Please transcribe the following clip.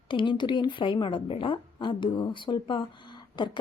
ತೆಂಗಿನ ತುರಿ ಏನು ಫ್ರೈ ಮಾಡೋದು ಬೇಡ, ಅದು ಸ್ವಲ್ಪ ತರಕಾರಿ.